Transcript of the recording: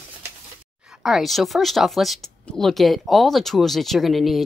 All right, so first off, let's look at all the tools that you're going to need.